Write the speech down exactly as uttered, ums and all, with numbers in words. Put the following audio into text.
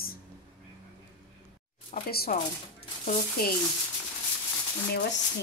Ó, pessoal, coloquei o meu assim.